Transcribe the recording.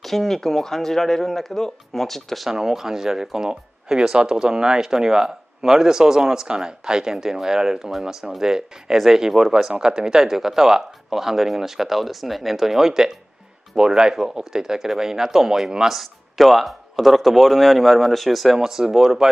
筋肉も感じられるんだけど、もちっとしたのも感じられる、このヘビを触ったことのない人にはまるで想像のつかない体験というのが得られると思いますので、ぜひボールパイソンを飼ってみたいという方は、このハンドリングの仕方をですね、念頭に置いてボールライフを送っていただければいいなと思います。今日は驚くとボールのように丸々習性を持つボールパイ